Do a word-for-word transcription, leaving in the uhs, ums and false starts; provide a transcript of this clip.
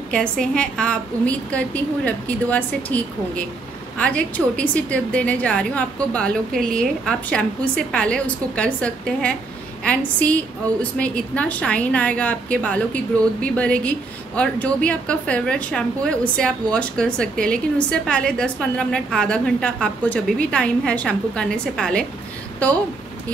कैसे हैं आप? उम्मीद करती हूँ रब की दुआ से ठीक होंगे। आज एक छोटी सी टिप देने जा रही हूँ आपको बालों के लिए। आप शैम्पू से पहले उसको कर सकते हैं एंड सी उसमें इतना शाइन आएगा, आपके बालों की ग्रोथ भी बढ़ेगी और जो भी आपका फेवरेट शैम्पू है उससे आप वॉश कर सकते हैं। लेकिन उससे पहले दस पंद्रह मिनट, आधा घंटा आपको जब भी टाइम है शैम्पू करने से पहले तो।